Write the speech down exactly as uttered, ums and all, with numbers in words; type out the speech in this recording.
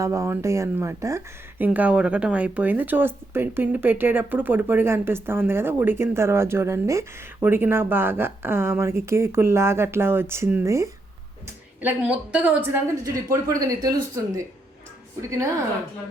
బాగుంటాయి అన్నమాట. ఇంకా ఉడకటం అయిపోయింది. చూ పిండి పెట్టేటప్పుడు పొడి పొడిగా అనిపిస్తూ ఉంది కదా, ఉడికిన తర్వాత చూడండి, ఉడికినా బాగా మనకి కేకుల్లాగా అట్లా వచ్చింది. ఇలా ముద్దగా వచ్చేదానికి చూడు పొడి పొడిగా నీకు తెలుస్తుంది ఉడికినా.